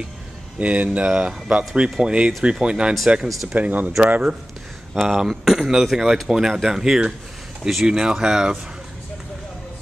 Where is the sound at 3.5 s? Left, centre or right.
Right.